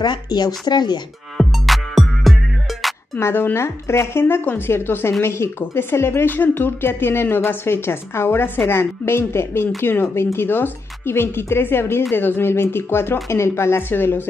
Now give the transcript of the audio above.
Y Australia. Madonna reagenda conciertos en México. The Celebration Tour ya tiene nuevas fechas. Ahora serán 20, 21, 22 y 23 de abril de 2024 en el Palacio de los